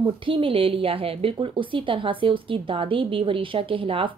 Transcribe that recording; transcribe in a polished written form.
मुट्ठी में ले लिया है, बिल्कुल उसी तरह से उसकी दादी भी वरीशा के खिलाफ।